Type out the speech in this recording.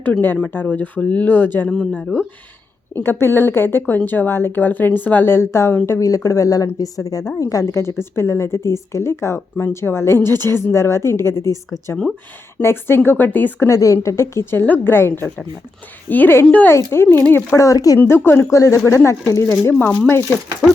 ఉండే అనమాట. ఆ రోజు ఫుల్ జనం ఉన్నారు. ఇంకా పిల్లలకైతే కొంచెం వాళ్ళకి వాళ్ళ ఫ్రెండ్స్ వాళ్ళు వెళ్తూ ఉంటే వీళ్ళకి కూడా వెళ్ళాలనిపిస్తుంది కదా, ఇంకా అందుకని చెప్పేసి పిల్లల్ని అయితే తీసుకెళ్ళి మంచిగా వాళ్ళు ఎంజాయ్ చేసిన తర్వాత ఇంటికైతే తీసుకొచ్చాము. నెక్స్ట్ ఇంకొకటి తీసుకున్నది ఏంటంటే కిచెన్లో గ్రైండర్ ఒకటి అనమాట. ఈ రెండు అయితే నేను ఇప్పటివరకు ఎందుకు కొనుక్కోలేదో కూడా నాకు తెలియదండి. మా అమ్మ అయితే ఎప్పుడు